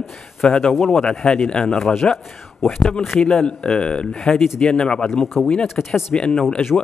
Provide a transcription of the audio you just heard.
فهذا هو الوضع الحالي الآن الرجاء. وحتى من خلال الحديث ديالنا مع بعض المكونات كتحس بانه الأجواء.